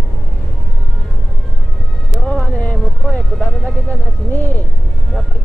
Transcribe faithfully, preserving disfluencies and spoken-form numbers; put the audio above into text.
今日はね、向こうへ下るだけじゃなしに、やっぱり。